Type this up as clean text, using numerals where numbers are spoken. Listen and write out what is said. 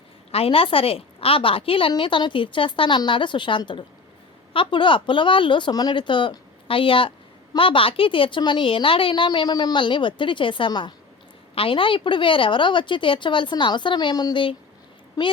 అయినా సరే ఆ బాకీలన్నీ తను తీర్చేస్తానన్నాడు సుశాంతుడు. అప్పుడు అప్పుల వాళ్ళు సుమనుడితో, అయ్యా, మా బాకీ తీర్చమని ఏనాడైనా మేము మిమ్మల్ని ఒత్తిడి చేశామా? అయినా ఇప్పుడు వేరెవరో వచ్చి తీర్చవలసిన అవసరం ఏముంది?